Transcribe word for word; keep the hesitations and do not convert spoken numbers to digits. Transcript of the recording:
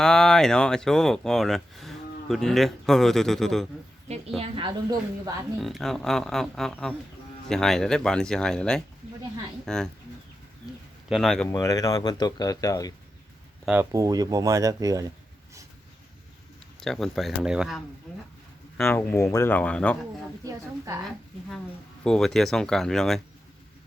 เนาะโชคโอ้เลย คุณเด้อโอ้โหโตโตโตโต จักเอียงหาวดงๆอยู่บาดนี่ เอาเอาเอาเอาเอาสิให้แล้วได้บาดนี้สิให้แล้วได้ บ่ได้หาย อ่า เจ้าน้อยกับมือเลยพี่น้องเพิ่นตกก็เจ้า ถ้าปูอยู่บ่มาจักเทื่อนี่ จักเพิ่นไปทางใดวะ ห้าหกโมงบ่ได้แล้วอ่ะเนาะ ปูก็ไปเที่ยวสงกรานต์ ปูไปเที่ยวสงกรานต์พี่น้องเอ้ย